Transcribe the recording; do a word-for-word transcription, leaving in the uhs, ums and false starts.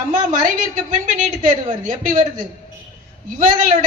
அம்மா மறைவிற்கு பின்பு நீட்டு தேர்வு வருது. எப்படி வருது? இவர்களுடைய.